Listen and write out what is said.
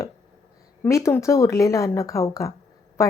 मी तुमचं उरलेलं अन्न खाऊ का?